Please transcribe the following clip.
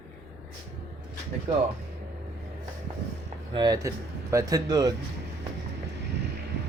แล้วก็ ไปถนน